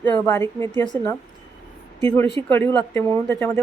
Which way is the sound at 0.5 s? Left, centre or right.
Centre.